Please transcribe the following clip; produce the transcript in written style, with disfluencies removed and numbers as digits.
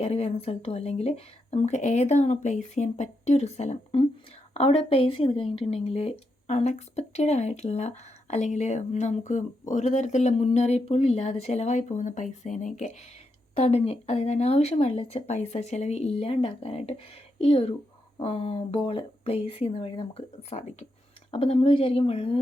കയറി വരുന്ന സ്ഥലത്തോ അല്ലെങ്കിൽ നമുക്ക് ഏതാണോ പ്ലേസ് ചെയ്യാൻ പറ്റിയൊരു സ്ഥലം അവിടെ പ്ലേസ് ചെയ്ത് കഴിഞ്ഞിട്ടുണ്ടെങ്കിൽ അൺഎക്സ്പെക്റ്റഡ് ആയിട്ടുള്ള അല്ലെങ്കിൽ നമുക്ക് ഒരു തരത്തിലുള്ള മുന്നറിയിപ്പുകളില്ലാതെ ചിലവായി പോകുന്ന പൈസേനെയൊക്കെ തടഞ്ഞ്, അതായത് അനാവശ്യമായിട്ടുള്ള പൈസ ചിലവ് ഇല്ലാണ്ടാക്കാനായിട്ട് ഈ ഒരു ബോൾ പ്ലേസ് ചെയ്യുന്ന വഴി നമുക്ക് സാധിക്കും. അപ്പോൾ നമ്മൾ വിചാരിക്കും വളരെ.